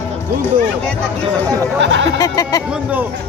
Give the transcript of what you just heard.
Gundo. Gundo.